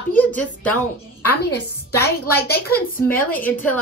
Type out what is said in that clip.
You just don't, I mean, it stank. Like, they couldn't smell it until